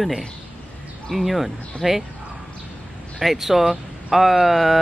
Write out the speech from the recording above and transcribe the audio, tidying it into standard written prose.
Eh. Yun yun. Okay? Right, so,